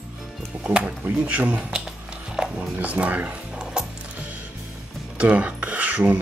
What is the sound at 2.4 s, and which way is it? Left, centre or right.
Horse, centre.